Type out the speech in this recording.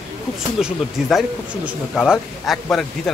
খুব সুন্দর সুন্দর ডিজাইন, খুব সুন্দর সুন্দর কালার, একবারে ডিজাইন।